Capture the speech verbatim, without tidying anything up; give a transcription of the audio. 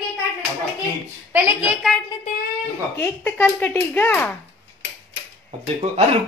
Cake काट लेते हैं, पहले केक पहले केक काट लेते हैं। केक तो कल कटेगा। अब देखो, अरे।